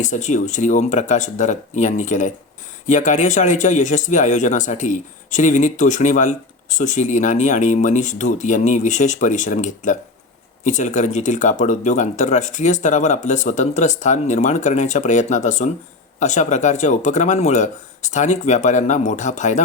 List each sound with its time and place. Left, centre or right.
0.0 s speech: left